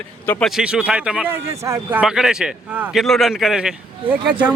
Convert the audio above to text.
તો પછી શું થાય તમારે? પકડે છે સાહેબ ગાડી. પકડે છે? હા. કેટલો દંડ કરે છે? એ કે.